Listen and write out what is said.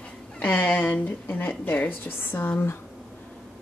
And in it there's just some